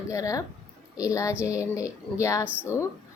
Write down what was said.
దగ్గర ఇలా చేయండి. గ్యాసు.